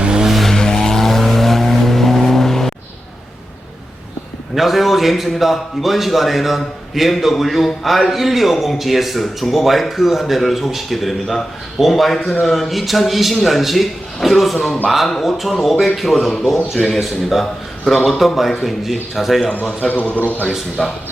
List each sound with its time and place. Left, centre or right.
0.0 s vehicle: centre
0.3 s vehicle: centre
0.5 s vehicle: centre
4.5 s a man's voice: centre
19.9 s a man's voice: left
20.5 s a man's voice: centre